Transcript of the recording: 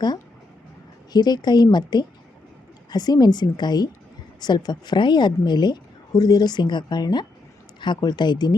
ಹೀರೆಕಾಯಿ ಮತ್ತು ಹಸಿಮೆಣಸಿನ್ಕಾಯಿ ಸ್ವಲ್ಪ ಫ್ರೈ ಆದಮೇಲೆ ಹುರಿದಿರೋ ಶೇಂಗಾ ಕಾಳನ್ನ ಹಾಕ್ಕೊಳ್ತಾ ಇದ್ದೀನಿ.